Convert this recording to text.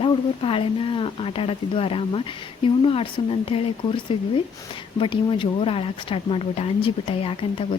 ಹುಡುಗರು ಭಾಳನ ಆಟ ಆಡತ್ತಿದ್ವು ಆರಾಮ. ಇವನು ಆಡ್ಸೋಣ ಅಂಥೇಳಿ ಕೂರಿಸಿದ್ವಿ. ಬಟ್ ಇವ ಜೋರು ಅಳಕ್ಕೆ ಸ್ಟಾರ್ಟ್ ಮಾಡಿಬಿಟ್ಟ, ಅಂಜಿಬಿಟ್ಟ. ಯಾಕಂತ.